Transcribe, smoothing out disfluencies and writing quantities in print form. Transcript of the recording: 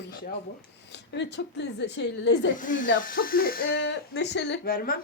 Ya bu. Evet, çok lezzetli, lezzetliyle, çok neşeli. Vermem.